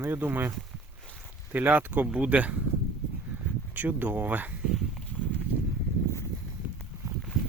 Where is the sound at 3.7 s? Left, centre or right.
Right.